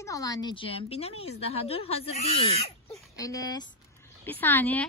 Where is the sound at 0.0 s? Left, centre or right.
Centre.